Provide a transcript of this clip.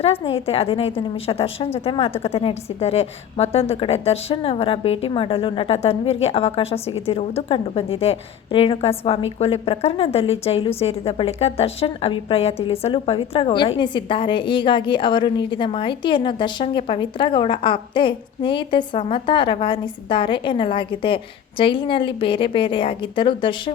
ಸ್ನೇಹಿತೆ 15 ನಿಮಿಷ ದರ್ಶನ್ ಜತೆ ಮಾತುಕತೆ ನಡೆಸಿದ್ದಾರೆ. ಮತ್ತೊಂದು ಕಡೆ ದರ್ಶನ್ ಅವರ ಭೇಟಿ ಮಾಡಲು ನಟ ಧನ್ವೀರ್ಗೆ ಅವಕಾಶ ಸಿಗದಿರುವುದು ಕಂಡುಬಂದಿದೆ. ರೇಣುಕಾಸ್ವಾಮಿ ಕೊಲೆ ಪ್ರಕರಣದಲ್ಲಿ ಜೈಲು ಸೇರಿದ ಬಳಿಕ ದರ್ಶನ್ ಅಭಿಪ್ರಾಯ ತಿಳಿಸಲು ಪವಿತ್ರ ಗೌಡ ಯತ್ನಿಸಿದ್ದಾರೆ. ಹೀಗಾಗಿ ಅವರು ನೀಡಿದ ಮಾಹಿತಿಯನ್ನು ದರ್ಶನ್ಗೆ ಪವಿತ್ರ ಗೌಡ ಆಪ್ತೆ ಸ್ನೇಹಿತೆ ಸಮತಾ ರವಾನಿಸಿದ್ದಾರೆ ಎನ್ನಲಾಗಿದೆ. ಜೈಲಿನಲ್ಲಿ ಬೇರೆ ಬೇರೆಯಾಗಿದ್ದರೂ ದರ್ಶನ್.